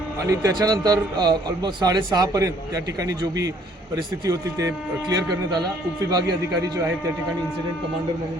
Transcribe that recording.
आणि त्याच्यानंतर ऑलमोस्ट 6:30पर्यंत त्या ठिकाणी जो बी परिस्थिती होती ते क्लिअर करण्यात आला. उपविभागीय अधिकारी जो आहे त्या ठिकाणी इन्सिडेंट कमांडर म्हणून.